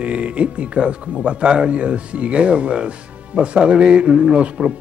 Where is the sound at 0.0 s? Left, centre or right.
Right.